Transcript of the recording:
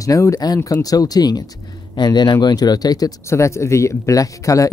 Node and Control T it. And then I'm going to rotate it so that the black color